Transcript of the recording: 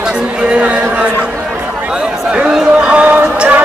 Together through the hard times.